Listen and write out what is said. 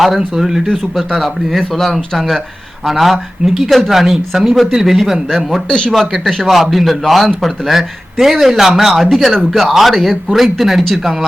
Lawrence ஒரு little super star அப்படின்னு சொல்ல ஆரம்பிச்சிட்டாங்க. ஆனால் நிக்கி கல்ராணி சமீபத்தில் வெளிவந்த மொட்டை சிவா கெட்ட சிவா அப்படின்ற லாரன்ஸ் படத்தில் தேவையில்லாமல் அதிக அளவுக்கு ஆடையை குறைத்து நடிச்சிருக்காங்களாம்.